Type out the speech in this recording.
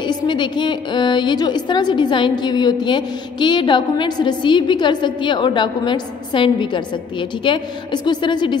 इसमें देखें, ये जो इस तरह से डिज़ाइन की हुई होती है कि ये डॉक्यूमेंट्स रिसीव भी कर सकती है और डॉक्यूमेंट्स सेंड भी कर सकती है, ठीक है। इसको इस तरह से।